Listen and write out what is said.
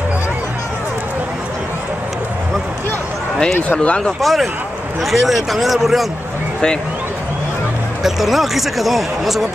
Hey, saludando. Padre, de aquí también del Burrión. Sí. El torneo aquí se quedó, no se fue.